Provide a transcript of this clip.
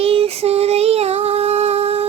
வீசுதையா.